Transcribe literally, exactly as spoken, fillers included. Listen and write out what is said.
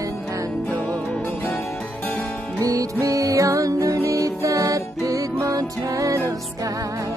Handle. Meet me underneath that big Montana sky.